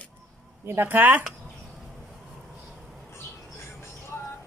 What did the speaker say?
นี่นะคะ